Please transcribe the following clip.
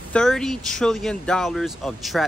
$30 trillion of trap.